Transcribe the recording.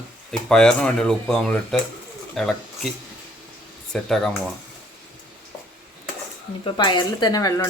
ഈ പയറിന് വേണ്ടിയുള്ള ഉപ്പ് നമ്മളിട്ട് ഇളക്കി സെറ്റാക്കാൻ പോകണം. ഇനിയിപ്പോൾ പയറിൽ തന്നെ വെള്ളം.